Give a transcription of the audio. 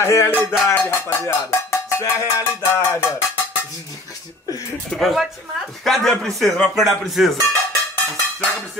A realidade, rapaziada. Isso é a realidade, ó. Eu vou te matar. Cadê a princesa? Vai acordar a princesa. Será que a princesa